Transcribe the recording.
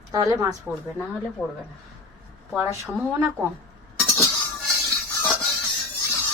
তাহলে মাছ পড়বে, না হলে পড়বে না, পড়ার সম্ভাবনা কম।